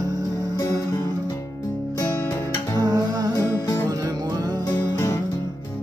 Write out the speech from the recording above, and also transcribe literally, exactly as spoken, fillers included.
Apprenez-moi.